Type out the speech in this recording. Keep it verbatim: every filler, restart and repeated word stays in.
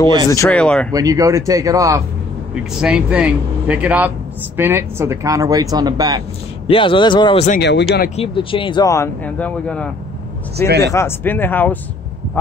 Yes, Towards the trailer. So when you go to take it off, the same thing. Pick it up, spin it so the counterweight's on the back. Yeah, so that's what I was thinking. We're gonna keep the chains on, and then we're gonna spin, the, Spin it. spin the house.